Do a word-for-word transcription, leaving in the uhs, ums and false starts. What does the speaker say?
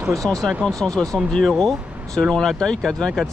Entre cent cinquante et cent soixante-dix euros selon la taille, quatre-vingts.